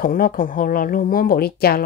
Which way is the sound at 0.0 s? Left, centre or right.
Left.